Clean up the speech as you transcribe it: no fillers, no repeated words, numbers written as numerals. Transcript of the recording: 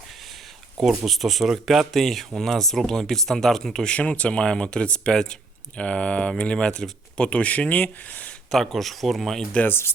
Корпус 145 у нас зроблено під стандартну товщину, це маємо 35 мм по товщині. Також форма йде з